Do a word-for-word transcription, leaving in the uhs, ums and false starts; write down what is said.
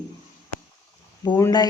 Bonda.